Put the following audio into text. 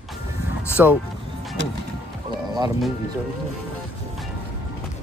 So, a lot of movies over here.